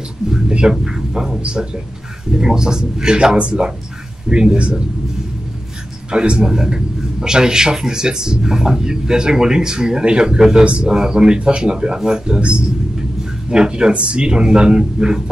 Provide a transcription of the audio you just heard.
Ich hab. Ah, das seid ihr. Linke Maustaste. Okay, das war jetzt Lack. Green Desert. Alles nur Lack. Wahrscheinlich schaffen wir es jetzt auf Anhieb. Der ist irgendwo links von mir. Nee, ich hab gehört, dass wenn man die Taschenlampe anhat, dass die dann sieht und dann mit der